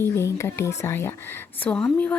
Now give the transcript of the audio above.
వెంకటేశాయ. స్వామివారి.